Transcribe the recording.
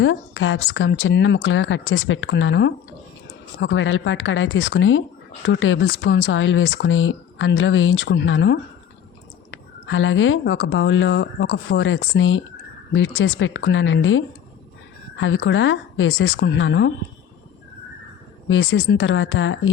Capsicum చిన్న ముక్కలుగా cut చేసి పెట్టుకున్నాను. ఒక వెడల్పాటి కడాయి తీసుకుని 2 టేబుల్ స్పూన్స్ ఆయిల్ వేసుకుని అందులో వేయించుకుంటున్నాను. అలాగే ఒక బౌల్లో ఒక 4 ఎగ్స్ని బీట్ చేసి పెట్టుకున్నానండి. అవి కూడా వేసేసుకుంటున్నాను. వేసేసిన తర్వాత ఈ